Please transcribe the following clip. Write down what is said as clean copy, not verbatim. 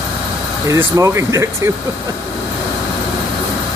Is it smoking there too?